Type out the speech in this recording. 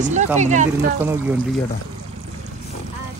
കമ്മലും തിരിഞ്ഞൊക്കെ നോക്കിക്കൊണ്ടിരിക്കട്ടോ.